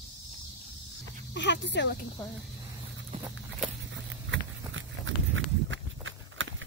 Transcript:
I have to start looking for her.